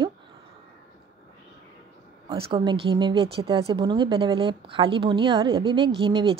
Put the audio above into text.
हूँ। और इसको मैं घी में भी अच्छी तरह से भूनूंगी। मैंने पहले खाली भूनी और अभी मैं घी में भी।